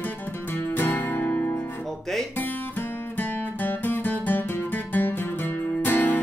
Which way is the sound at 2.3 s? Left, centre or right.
Left.